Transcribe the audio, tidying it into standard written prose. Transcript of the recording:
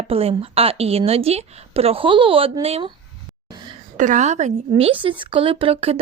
Теплим, а іноді прохолодним. Травень – місяць, коли прокидається.